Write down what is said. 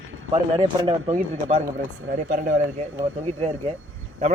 பாருங்க, நிறைய பிரண்டை வேறு தொங்கிட்டு இருக்கு பாருங்க ஃப்ரெண்ட்ஸ். நிறைய பிரண்டை வேறு இருக்குது, இங்கே தொங்கிட்டே இருக்குது.